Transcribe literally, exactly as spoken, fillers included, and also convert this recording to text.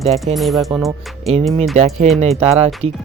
দেখেনি বা কোনো এনিমি দেখেই নেই, তারা টিকটক।